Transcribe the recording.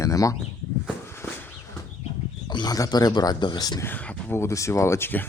Нема. Надо перебрати до весни. А по поводу сівалочки.